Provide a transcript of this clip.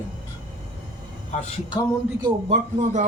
আর শিক্ষামন্ত্রীকে অভ্যর্থনা দেওয়া।